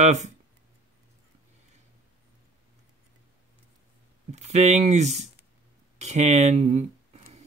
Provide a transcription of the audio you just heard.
Things can.